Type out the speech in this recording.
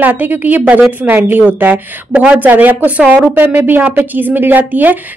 लाते हैं क्योंकि ये बजट फ्रेंडली होता है बहुत ज़्यादा। आपको 100 रुपये में भी यहाँ पे चीज़ मिल जाती है।